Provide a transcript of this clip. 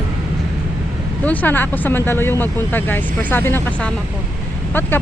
Doon sana ako sa Mandaluyong magpunta, guys. Pero sabi ng kasama ko, ba't ka